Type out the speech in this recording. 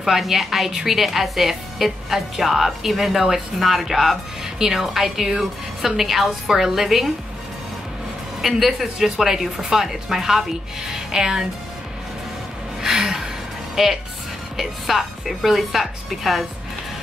Fun, yet I treat it as if it's a job, even though it's not a job. You know, I do something else for a living, and this is just what I do for fun. It's my hobby, and it sucks. It really sucks because